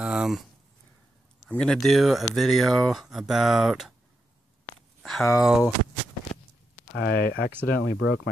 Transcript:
I'm gonna do a video about how I accidentally broke my